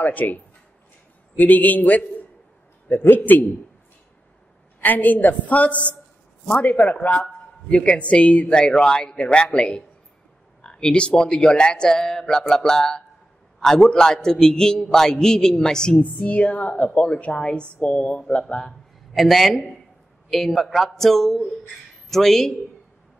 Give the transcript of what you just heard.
Apology. We begin with the greeting. And in the first body paragraph, you can see they write directly. In response to your letter, blah, blah, blah. I would like to begin by giving my sincere apologize for blah, blah. And then in paragraph 2, 3,